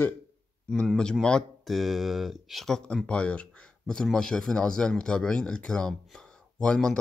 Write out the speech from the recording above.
من مجموعة شقق امباير مثل ما شايفين أعزائي المتابعين الكرام. وهالمنطقة.